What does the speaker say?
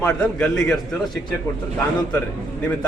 ಮಾಡ್ದನ್ ಗಲ್ಲಿಗೇರಿಸ್ತಿರೋ, ಶಿಕ್ಷೆ ಕೊಡ್ತಾರೆ, ಕಾನೂನು ತರ್ರಿ. ನಿಮಗೆ.